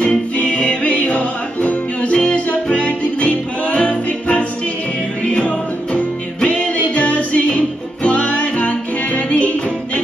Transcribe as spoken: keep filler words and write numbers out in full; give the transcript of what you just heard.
Inferior. Yours is a practically perfect posterior. It really does seem quite uncanny.